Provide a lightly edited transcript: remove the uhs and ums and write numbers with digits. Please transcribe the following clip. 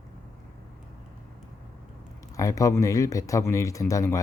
알파분의 1, 베타분의 1이 된다는 걸.